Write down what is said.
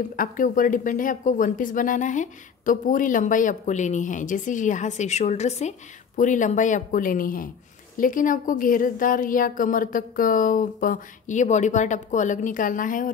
आपके ऊपर डिपेंड है, आपको वन पीस बनाना है तो पूरी लंबाई आपको लेनी है, जैसे यहाँ से शोल्डर से पूरी लंबाई आपको लेनी है। लेकिन आपको घेरेदार या कमर तक ये बॉडी पार्ट आपको अलग निकालना है। और